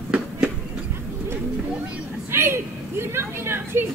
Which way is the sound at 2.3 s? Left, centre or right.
Right.